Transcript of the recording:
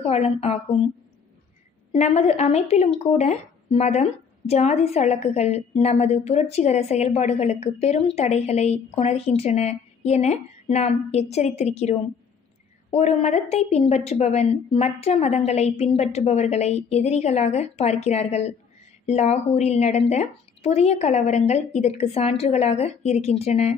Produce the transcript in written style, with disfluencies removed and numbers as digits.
காலம் ஆகும். நமது அமைப்பிலும் கூட மதம், ஜாதி சழக்குகள் நமது புரட்சிகர செயல்பாடுகளுக்கு பெரும் தடைகளை கொணர்கின்றன என நாம் எச்சரித்திருக்கிறோம். ஒரு மதத்தை பின்பற்றுபவன் மற்ற மதங்களை பின்பற்றுபவர்களை எதிரிகளாக பார்க்கிறார்கள். லாகூரில் நடந்த புதிய கலவரங்கள் இதற்கு சான்றுகளாக இருக்கின்றன.